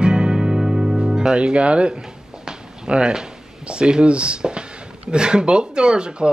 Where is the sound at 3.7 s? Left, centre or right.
Right.